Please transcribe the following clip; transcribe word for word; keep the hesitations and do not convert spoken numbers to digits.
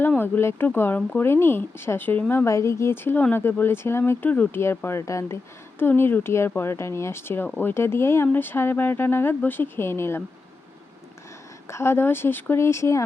ওইগুলো একটু গরম করে নিই। শাশুড়ি মা বাইরে গিয়েছিল, ওনাকে বলেছিলাম একটু রুটি আর পরোটা আনতে, তো উনি রুটি আর পরোটা নিয়ে আসছিল। ওইটা দিয়েই আমরা সাড়ে বারোটা নাগাদ বসে খেয়ে নিলাম। খাওয়া দাওয়া শেষ করে এসে।